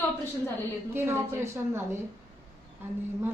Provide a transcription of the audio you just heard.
Operation झालेले आहेत तीन मग? ऑपरेशन झाले आणि.